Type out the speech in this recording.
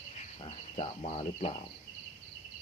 จะมาหรือเปล่า